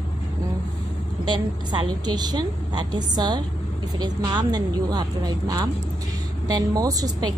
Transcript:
Then salutation, that is sir. If it is ma'am, then you have to write ma'am. Then most respected.